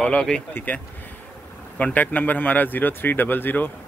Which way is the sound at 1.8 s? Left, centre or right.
Left.